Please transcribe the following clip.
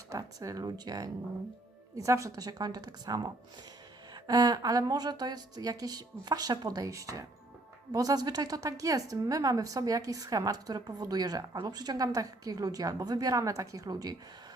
Tacy ludzie i zawsze to się kończy tak samo. Ale może to jest jakieś wasze podejście, bo zazwyczaj to tak jest. My mamy w sobie jakiś schemat, który powoduje, że albo przyciągamy takich ludzi, albo wybieramy takich ludzi.